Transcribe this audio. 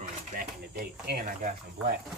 Back in the day, and I got some black.